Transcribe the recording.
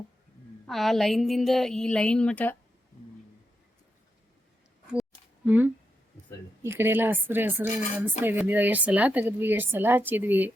ಆ ಲೈನ್ದಿಂದ ಈ ಲೈನ್ ಮಟ. ಈ ಕಡೆ ಎಲ್ಲ ಹಸಿರು ಹಸಿರು ಅನಿಸ್ತಾ ಇದೆ. ಎಷ್ಟು ಸಲ ತೆಗೆದ್ವಿ, ಎಷ್ಟು ಸಲ ಹಚ್ಚಿದ್ವಿ.